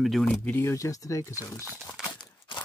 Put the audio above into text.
To do any videos yesterday because I was